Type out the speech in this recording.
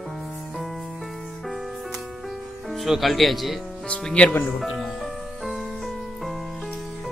Shoe கழட்டியாச்சு. Finger print கொடுத்துருக்காங்க.